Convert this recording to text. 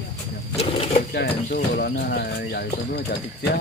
Caij ntuj los no yam tsaus ntuj cov tiv txiab.